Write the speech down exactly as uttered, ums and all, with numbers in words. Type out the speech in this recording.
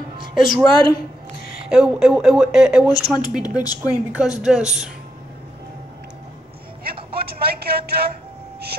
It's red. It, it, it, it, it was trying to be the big screen because of this. You could go to my character.